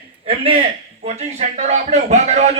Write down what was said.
એમને કોચિંગ સેન્ટરો આપણે ઊભા કરવા.